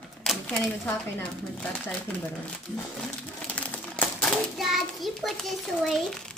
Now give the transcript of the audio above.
We can't even talk right now. With that side of peanut butter. Dad, you put this away.